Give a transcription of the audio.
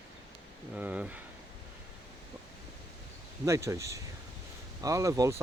Najczęściej. Ale Volsa.